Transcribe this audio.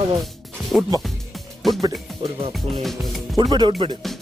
उठ माँ, उठ बेटे, और बापू नहीं बोले। उठ बेटे, उठ बेटे।